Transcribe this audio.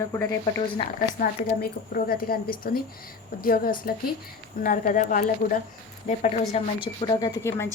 కూడా రేపటి రోజున అకస్మాత్తుగా మీకు పురోగతి కనిపిస్తుంది. ఉద్యోగస్తులకి ఉన్నారు కదా, వాళ్ళకు కూడా రేపటి రోజున మంచి పురోగతికి మంచి.